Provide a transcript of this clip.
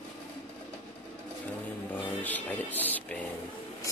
Million bars, let it spin.